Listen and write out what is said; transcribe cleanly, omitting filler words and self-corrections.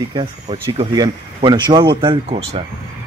Chicas o chicos digan, bueno, yo hago tal cosa.